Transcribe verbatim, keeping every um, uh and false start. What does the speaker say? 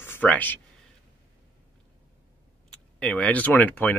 Fresh. Anyway, I just wanted to point